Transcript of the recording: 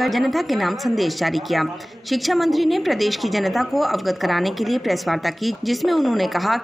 जनता के नाम संदेश जारी किया। शिक्षा मंत्री ने प्रदेश की जनता को अवगत कराने के लिए प्रेस वार्ता की, जिसमें उन्होंने कहा।